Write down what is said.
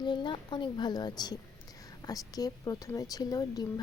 আলহামদুলিল্লাহ অনেক ভালো আছি। আজকে প্রথমে ছিল ডিম।